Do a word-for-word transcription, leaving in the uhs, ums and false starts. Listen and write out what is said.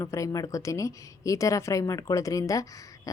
Fry ಮಾಡ್ಕೋತೀನಿ. ಈ ಥರ ಫ್ರೈ ಮಾಡ್ಕೊಳ್ಳೋದ್ರಿಂದ.